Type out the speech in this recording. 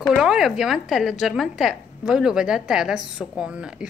Colore ovviamente è leggermente, voi lo vedete adesso con il